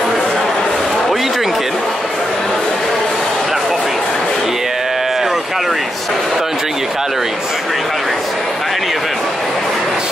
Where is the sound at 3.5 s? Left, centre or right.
Centre.